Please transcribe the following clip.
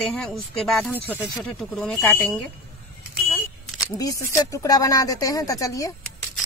हैं। उसके बाद हम छोटे छोटे टुकड़ों में काटेंगे। बीच से टुकड़ा बना देते हैं। तो चलिए।